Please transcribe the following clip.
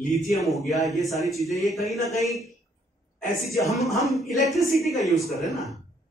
Lithium हो गया, ये सारी चीजें, ये कहीं ना कहीं ऐसी चीज हम इलेक्ट्रिसिटी का यूज कर रहे हैं ना।